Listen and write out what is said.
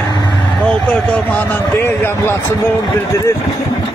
04 olmaqla deyir, yəni Laçınlığını bildirir.